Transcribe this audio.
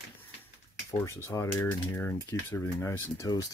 Forces hot air in here and keeps everything nice and toasty.